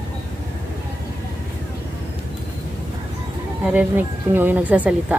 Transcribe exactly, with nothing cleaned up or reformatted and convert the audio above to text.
Naririnig po nyo yung nagsasalita.